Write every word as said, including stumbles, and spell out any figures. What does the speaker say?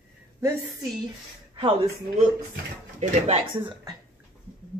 Let's see how this looks in the back. Since